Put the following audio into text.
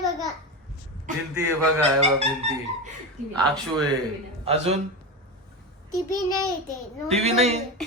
बघा. भिंती आहे बघा, हे बघा भिंती. अक्षू आहे. अजून? टीव्ही नाही ते. टीव्ही नाही.